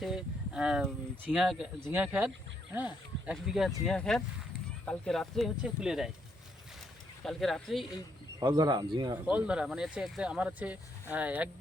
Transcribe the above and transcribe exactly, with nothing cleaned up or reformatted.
আহ, ঝিঙা ঝিঙা ক্ষেত, হ্যাঁ, এক বিঘা ঝিঙা ক্ষেত কালকে রাত্রেই হচ্ছে তুলে দেয়। কালকে রাত্রেই এই ফল ধরা ঝিঙা। ফল ধরা মানে হচ্ছে একদম আমার হচ্ছে আহ, এক।